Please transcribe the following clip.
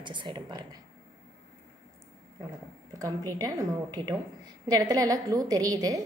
Adjust ஆகிடும் பாருங்கள். அவ்வளோதான். இப்போ கம்ப்ளீட்டாக நம்ம ஒட்டிட்டோம். இந்த இடத்துல எல்லாம் க்ளூ தெரியுது.